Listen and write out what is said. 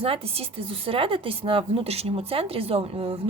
Знаєте, сісти, зосередитись на внутрішньому центрі.